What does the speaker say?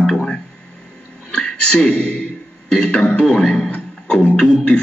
Tampone. Se il tampone con tutti i